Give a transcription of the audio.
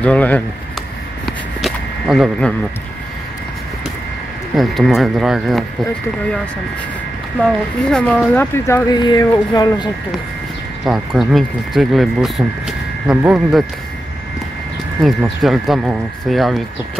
Dole. A dobro, nema. Eto moje drage, opet. Eto ga, ja sam malo iza, malo naprijed, ali evo, uglavnom sam tu. Tako je, mi smo stigli busom na Bundek. Nismo htjeli tamo se javiti po